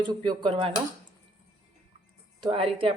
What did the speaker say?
જ ઉપયોગ કરવાનો. તો આ રીતે.